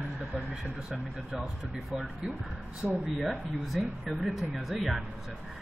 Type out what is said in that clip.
The permission to submit the jobs to default queue. So we are using everything as a Yarn user.